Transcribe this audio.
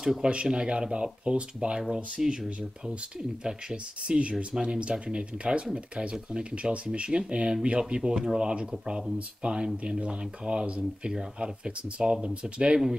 To a question I got about post-viral seizures or post-infectious seizures. My name is Dr. Nathan Kaiser. I'm at the Kaiser Clinic in Chelsea, Michigan, and we help people with neurological problems find the underlying cause and figure out how to fix and solve them. So today, when we